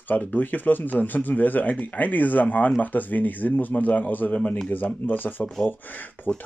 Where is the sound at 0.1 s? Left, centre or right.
Left.